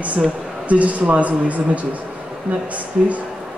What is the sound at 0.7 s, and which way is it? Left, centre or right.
Speech, right.